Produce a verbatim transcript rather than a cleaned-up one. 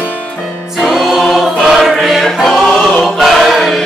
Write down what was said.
تفرح.